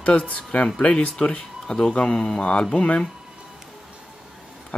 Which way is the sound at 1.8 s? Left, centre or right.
Left.